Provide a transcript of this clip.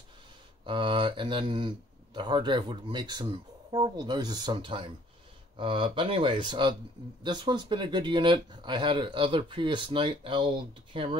And then the hard drive would make some horrible noises sometime. But anyways, this one's been a good unit. I had other previous NightOwl camera.